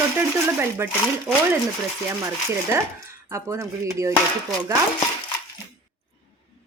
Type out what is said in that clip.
തൊട്ടടുത്തുള്ള ബെൽ ബട്ടണിൽ ഓൾ എന്ന് പ്രസ് ചെയ്യാൻ മറക്കരുത്. അപ്പോൾ നമുക്ക് വീഡിയോയിലേക്ക് പോകാം.